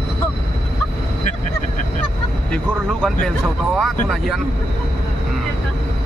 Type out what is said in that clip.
Tuikhur hlu kan pel chho tawh a tunah hian.